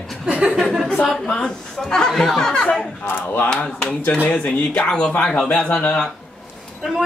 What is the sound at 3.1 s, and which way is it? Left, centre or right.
Speech, left.